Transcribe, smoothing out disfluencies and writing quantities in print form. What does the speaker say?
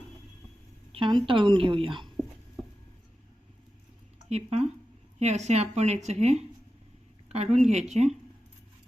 छान तळून घेऊया. हे पहा, हे असे आपण याचं हे काढून घ्यायचे.